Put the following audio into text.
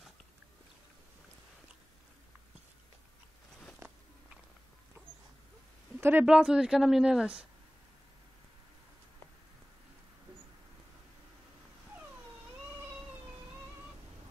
Tady je bláto, teďka na mě nelez.